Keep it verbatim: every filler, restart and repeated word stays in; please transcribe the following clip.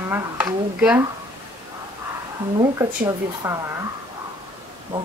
Guga. Nunca tinha ouvido falar. Bom,